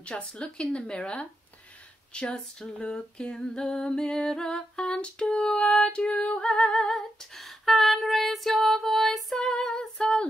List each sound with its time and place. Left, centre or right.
0.0 s speech: centre
2.1 s a sound: centre
9.4 s female singing: centre